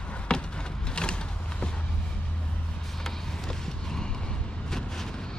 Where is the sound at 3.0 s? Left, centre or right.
Centre.